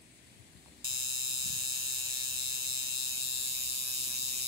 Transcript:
(no speech)